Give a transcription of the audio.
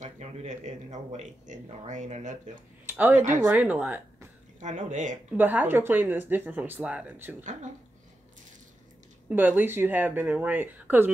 Like, you don't do that in no way, in the rain or nothing. Oh, it do rain a lot. I know that. But hydroplaning is different from sliding too. I know. But at least you have been in rain. Because